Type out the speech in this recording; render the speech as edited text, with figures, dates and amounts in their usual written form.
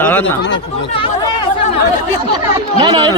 না। না।